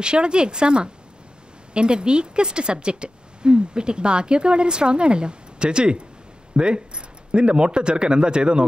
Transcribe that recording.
Sociology എക്സാമാ എന്റെ weakest subject. ബാക്കിയൊക്കെ വളരെ സ്ട്രോങ് ആണല്ലോ. ചേച്ചി, ദേ നിന്റെ മൊട്ട ചെറുക്കൻ എന്താ ചെയ്തെന്ന്.